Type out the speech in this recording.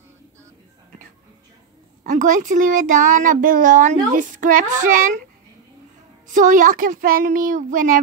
I'm going to leave it down below in the description so y'all can friend me whenever.